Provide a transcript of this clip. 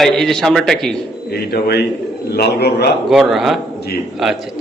এই যে সামনেরটা কি? এইটা ভাই লাল গররা। গররা, হ্যাঁ। জি। আচ্ছা।